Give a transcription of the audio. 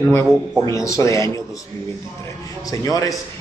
Nuevo comienzo de año 2023. Señores,